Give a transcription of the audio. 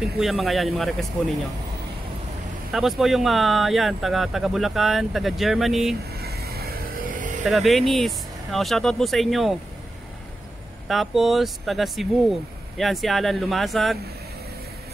Po yung mga yan, yung mga request po ninyo. Tapos po yung yan, taga Bulacan, taga Germany, taga Venice. Oh, shoutout po sa inyo. Tapos taga Cebu. Yan si Alan Lumasag.